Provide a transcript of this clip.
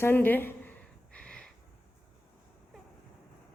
Sunday.